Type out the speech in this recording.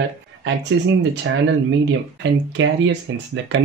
Accessing the channel medium and carrier sense, the